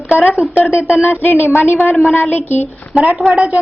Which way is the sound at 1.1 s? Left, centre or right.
Left.